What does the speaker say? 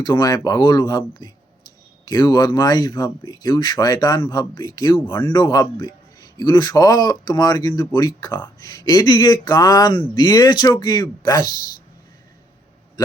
তোমায় পাগল ভাববে, কেউ বদমাইশ ভাববে, কেউ শয়তান ভাববে, কেউ ভণ্ড ভাববে। এগুলো সব তোমার কিন্তু পরীক্ষা। এদিকে কান দিয়েছ কি ব্যাস।